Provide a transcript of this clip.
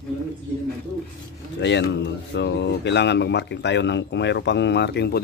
So, ayan, so kailangan magmarking tayo ng kung mayroon pang marking po.